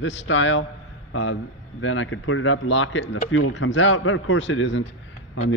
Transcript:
This style, then I could put it up, lock it, and the fuel comes out, but of course it isn't on the